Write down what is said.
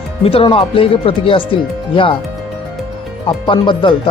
मित्रांनो, आपले काही प्रतिक्रिया असतील या आप्पांबद्दल तर.